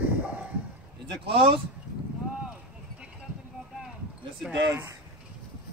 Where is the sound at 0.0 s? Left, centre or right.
Right.